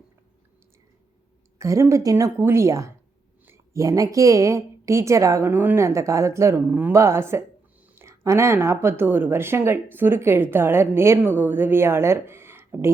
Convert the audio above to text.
கரும்பு தின்ன கூலியா? எனக்கே டீச்சர் ஆகணும்னு அந்த காலத்தில் ரொம்ப ஆசை. ஆனால் 41 வருஷங்கள் சுருக்கெழுத்தாளர், நேர்முக உதவியாளர். அப்படி.